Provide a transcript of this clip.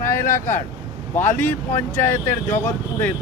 এলাকার বালি পঞ্চায়েতের জগৎপুরের।